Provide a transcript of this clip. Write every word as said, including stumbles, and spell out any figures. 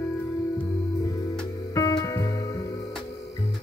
(no speech)